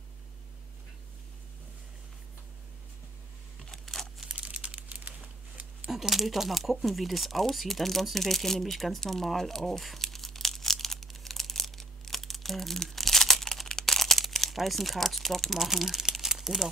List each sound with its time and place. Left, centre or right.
3.7 s crumpling: centre
4.3 s crumpling: right
4.7 s crumpling: right
5.9 s speech: centre
9.0 s tearing: centre
13.7 s crumpling: centre
13.9 s crumpling: centre
14.3 s speech: centre
15.6 s crumpling: centre